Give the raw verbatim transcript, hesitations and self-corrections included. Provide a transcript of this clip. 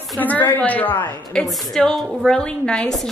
Summer, it's very dry. It's still really nice to